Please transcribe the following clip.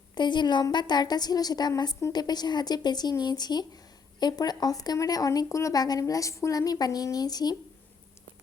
তাই যে লম্বা তারটা ছিল সেটা মাস্কিং টেপের সাহায্যে পেঁচিয়ে নিয়েছি। এরপরে অফ ক্যামেরায় অনেকগুলো বাগানবিলাস ফুল আমি বানিয়ে নিয়েছি।